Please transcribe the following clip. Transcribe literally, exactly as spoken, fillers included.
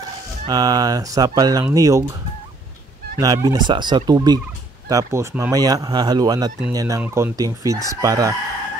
uh, sapal ng niyog na binasa sa tubig. Tapos mamaya hahaluan natin yan ng konting feeds para